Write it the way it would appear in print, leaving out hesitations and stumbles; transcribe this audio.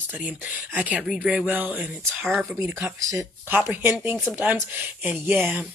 Studying. I can't read very well, and it's hard for me to comprehend things sometimes. And yeah.